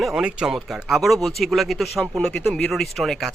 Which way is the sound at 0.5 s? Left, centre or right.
Centre.